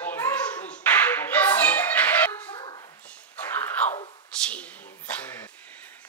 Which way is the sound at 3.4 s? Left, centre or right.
Centre.